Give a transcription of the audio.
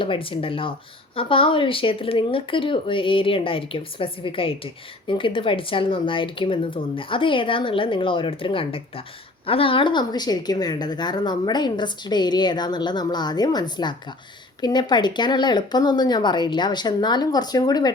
പഠിച്ചിട്ടുണ്ടല്ലോ. അപ്പോൾ ആ ഒരു വിഷയത്തിൽ നിങ്ങൾക്കൊരു ഏരിയ ഉണ്ടായിരിക്കും സ്പെസിഫിക് ആയിട്ട്, നിങ്ങൾക്കിത് പഠിച്ചാൽ നന്നായിരിക്കും എന്ന് തോന്നുന്നത്. അത് ഏതാണെന്നുള്ളത് നിങ്ങൾ ഓരോരുത്തരും കണ്ടെത്തുക. അതാണ് നമുക്ക് ശരിക്കും വേണ്ടത്. കാരണം നമ്മുടെ ഇൻട്രസ്റ്റഡ് ഏരിയ ഏതാണെന്നുള്ളത് നമ്മൾ ആദ്യം മനസ്സിലാക്കുക. പിന്നെ പഠിക്കാനുള്ള എളുപ്പമെന്നൊന്നും ഞാൻ പറയില്ല, പക്ഷെ എന്നാലും കുറച്ചും കൂടി.